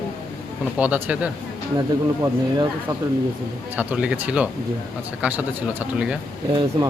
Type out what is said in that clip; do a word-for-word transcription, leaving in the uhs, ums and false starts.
কোনো পদ আছে এদের? না, এদের কোনো পদ নেই, এরা হচ্ছে ছাত্রলীগে ছিল। ছাত্রলীগে ছিল? জি। আচ্ছা, কার সাথে ছিল ছাত্রলীগে? এরা হচ্ছে।